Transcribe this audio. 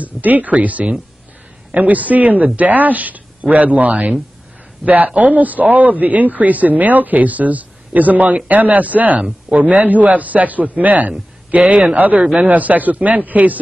Decreasing. And we see in the dashed red line that almost all of the increase in male cases is among MSM, or men who have sex with men, gay and other men who have sex with men cases.